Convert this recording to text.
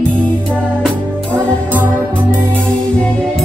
What a powerful name it.